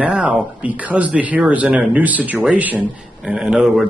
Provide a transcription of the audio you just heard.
Now, because the hearer is in a new situation, in other words,